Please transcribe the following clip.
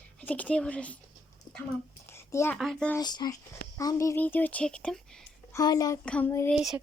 Hadi gidiyoruz. Tamam. Diğer arkadaşlar, ben bir video çektim. Hala kamerayı.